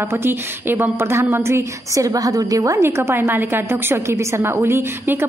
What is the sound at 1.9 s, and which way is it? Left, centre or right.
Speech, right.